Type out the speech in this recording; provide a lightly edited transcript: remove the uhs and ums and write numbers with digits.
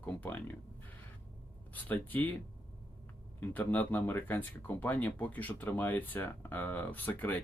Компанію. В статті інтернетна американська компанія поки що тримається в секреті.